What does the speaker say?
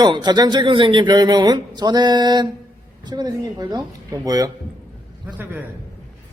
가장 최근 생긴 별명은? 저는 최근에 생긴 별명? 그건 뭐예요?